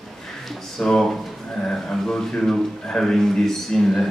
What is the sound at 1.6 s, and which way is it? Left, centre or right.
Speech, centre.